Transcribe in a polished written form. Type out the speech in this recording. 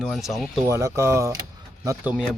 นวน 2 ตัวแล้วก็น็อตตัวเมีย